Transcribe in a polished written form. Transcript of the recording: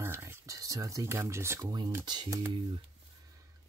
Alright, so I think I'm just going to